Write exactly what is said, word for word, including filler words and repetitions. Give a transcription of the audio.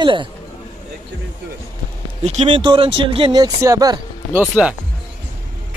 Yili? ikki ming to'rt. ikki ming to'rtinchi yilgi Nexia bir, do'stlar.